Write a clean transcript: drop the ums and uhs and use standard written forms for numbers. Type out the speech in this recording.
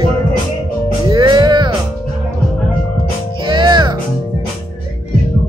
Yeah. Yeah.